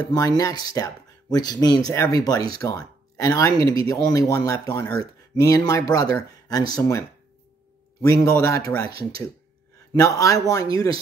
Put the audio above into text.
My next step, which means everybody's gone. And I'm going to be the only one left on earth. Me and my brother and some women. We can go that direction too. Now, I want you to